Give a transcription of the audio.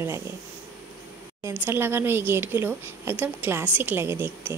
লাগে। সেন্সার লাগানো এই গেটগুলো একদম ক্লাসিক লাগে দেখতে।